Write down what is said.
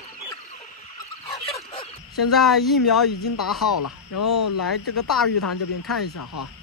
现在疫苗已经打好了，然后来这个大鱼塘这边看一下哈。